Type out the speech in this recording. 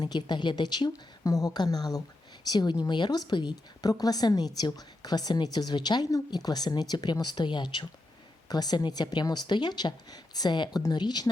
Та глядачів мого каналу. Сьогодні моя розповідь про квасеницю, квасеницю звичайну і квасеницю прямостоячу. Квасениця прямостояча – це однорічна.